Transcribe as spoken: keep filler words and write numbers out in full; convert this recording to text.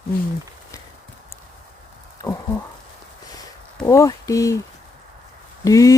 อืม โอ้โห โอ้ดี ดี